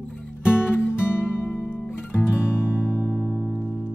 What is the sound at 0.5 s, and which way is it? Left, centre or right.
Music, left.